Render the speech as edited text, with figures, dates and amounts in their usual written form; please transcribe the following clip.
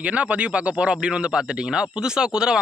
என்ன பதிவு பார்க்க போகிறோம் அப்படின்னு வந்து பார்த்துட்டிங்கன்னா, புதுசாக குதிரை.